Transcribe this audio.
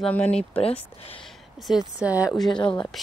Zlomený prst, sice už je to lepší.